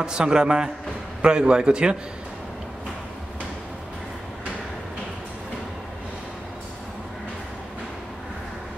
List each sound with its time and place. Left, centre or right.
0.0 s a man's voice: centre